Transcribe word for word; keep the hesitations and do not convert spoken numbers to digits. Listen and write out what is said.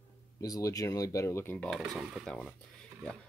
This is a legitimately better looking bottle, so I'm gonna put that one up. Yeah.